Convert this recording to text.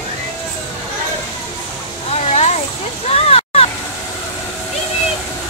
All right, good job.